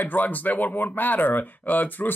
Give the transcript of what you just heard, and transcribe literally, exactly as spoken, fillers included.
drugs, they won't, won't matter. Uh, through